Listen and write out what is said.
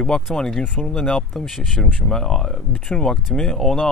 Bir baktım hani gün sonunda ne yaptığımı şaşırmışım. Ben bütün vaktimi ona